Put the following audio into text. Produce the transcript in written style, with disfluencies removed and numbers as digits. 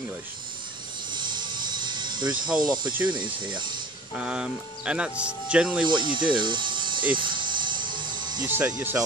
English. There is whole opportunities here, and that's generally what you do if you set yourself.